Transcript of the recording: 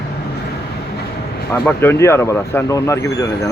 Ha, bak döndü ya arabalar. Sen de onlar gibi döneceksin.